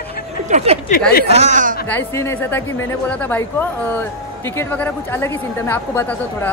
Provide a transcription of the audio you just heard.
Guys, scene ऐसा था कि मैंने बोला था भाई को टिकट वगैरह कुछ अलग ही सीन था, मैं आपको बताता हूँ थोड़ा।